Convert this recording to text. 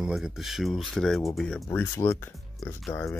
Look at the shoes today will be a brief look. Let's dive in.